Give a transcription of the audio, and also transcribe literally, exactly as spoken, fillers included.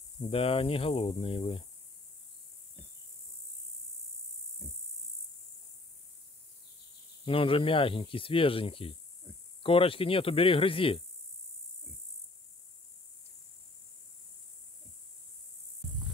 Да, не голодные вы. Но он же мягенький, свеженький. Корочки нету, бери, грызи.